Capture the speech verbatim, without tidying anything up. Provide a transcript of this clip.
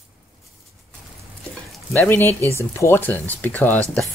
Marinade is important because the